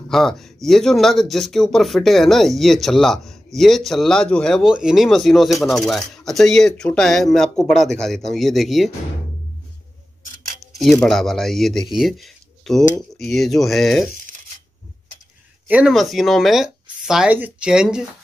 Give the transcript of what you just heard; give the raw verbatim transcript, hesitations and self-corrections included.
हाँ, ये जो नग जिसके ऊपर फिटे है ना, ये छल्ला, ये छल्ला जो है वो इन्हीं मशीनों से बना हुआ है। अच्छा, ये छोटा है, मैं आपको बड़ा दिखा देता हूँ। ये देखिए, ये बड़ा वाला है, ये देखिए। तो ये जो है इन मशीनों में साइज चेंज।